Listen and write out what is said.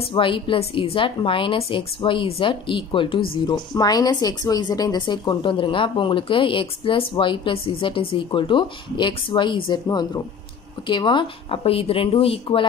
Y plus z minus xyz equal to 0. Minus xyz இந்த side கொண்டு வந்துருங்க. அப்போ உங்களுக்கு x plus y plus z is equal to xyzனு வந்துடும். ஓகேவா? அப்போ இது ரெண்டும் ஈக்குவலாக.